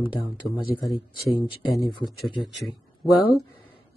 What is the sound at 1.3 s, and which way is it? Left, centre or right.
Speech, centre.